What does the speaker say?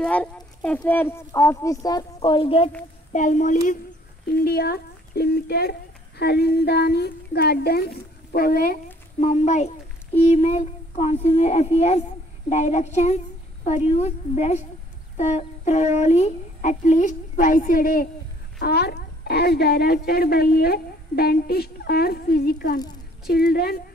Affairs Officer, Colgate Palmolive India Limited, Hiranandani Gardens, Powai, Mumbai. Email consumer affairs. Directions for use: brush thoroughly at least twice a day or as directed by a dentist or physician. Children.